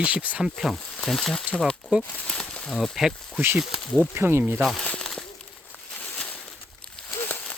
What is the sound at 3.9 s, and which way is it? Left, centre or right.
Speech, right.